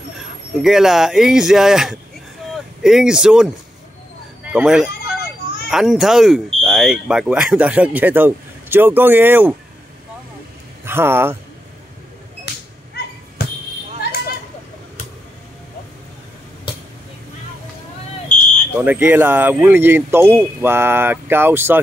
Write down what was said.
Còn kia là Yến Xuân. Còn đây là anh Thư. Đấy, bà cô gái chúng ta rất dễ thương. Chưa có yêu hả? Còn này kia là huấn luyện viên Tú và Cao Sơn.